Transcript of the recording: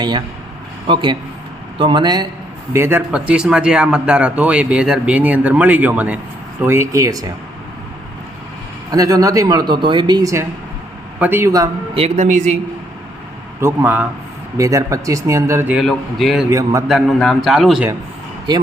અહીંયા. ઓકે, તો મને 2025માં જે આ મતદાર હતો એ 2002ની અંદર મળી ગયો મને, તો એ એ છે અને જો નથી મળતો તો એ બી છે. પતી ગયું કામ, એકદમ ઇઝી. ટૂંકમાં 2025ની અંદર જે મતદારનું નામ ચાલુ છે એ.